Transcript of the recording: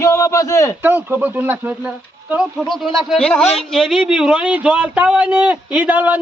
હવે પછી. કયો થોબો તોડી નાખ્યો એટલે? કયો થોબો તોડી નાખ્યો એટલે? હા? એવી બીવરાણી જો હાલતા હોય ને એ દાલવાની.